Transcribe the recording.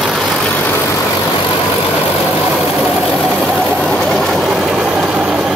(no speech)